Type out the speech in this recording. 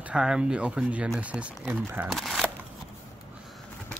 Time to open Genesis Impact.